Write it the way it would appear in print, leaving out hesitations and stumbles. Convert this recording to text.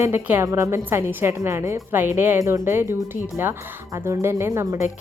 എന്റെ cameraman സനീഷേട്ടനാണ്. Friday ആയതുകൊണ്ട് duty ഇല്ല. അതുകൊണ്ട് തന്നെ നമ്മുടെ